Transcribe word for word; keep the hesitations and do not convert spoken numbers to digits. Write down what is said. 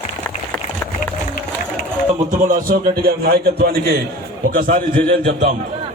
ముత్తుముల అశోక్ రెడ్డి గారి నాయకత్వానికి ఒకసారి జయజయలు చెప్దాం.